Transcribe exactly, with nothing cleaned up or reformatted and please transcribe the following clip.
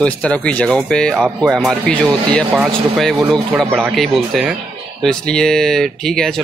तो इस तरह की जगहों पे आपको M R P जो होती है पाँच रुपये वो लोग थोड़ा बढ़ा के ही बोलते हैं, तो इसलिए ठीक है। चलो।